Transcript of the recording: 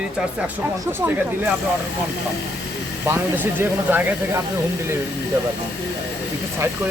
Charge 150 টাকা দিলে আপনার অর্ডার কনফার্ম। বাংলাদেশের যে কোনো জায়গা থেকে আপনি হোম ডেলিভারি নিতে পারবেন। একটু সাইড করে।